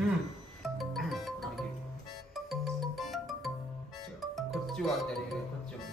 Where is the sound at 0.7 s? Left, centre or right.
Centre.